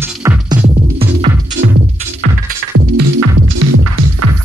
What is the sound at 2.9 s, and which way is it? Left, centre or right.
Music, right.